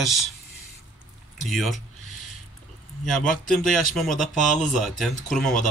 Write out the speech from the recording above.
Yiyor. Ya baktığımda yaş mama da pahalı zaten. Kuru mama da.